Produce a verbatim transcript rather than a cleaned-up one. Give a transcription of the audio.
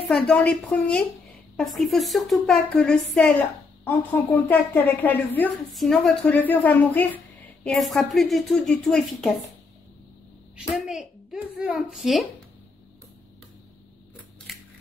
Enfin, dans les premiers, parce qu'il faut surtout pas que le sel entre en contact avec la levure, sinon votre levure va mourir et elle sera plus du tout, du tout efficace. Je mets deux œufs entiers.